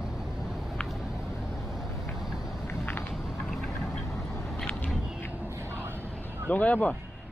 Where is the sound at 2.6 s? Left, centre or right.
Left.